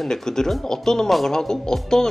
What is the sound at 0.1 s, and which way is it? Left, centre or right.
Speech, centre.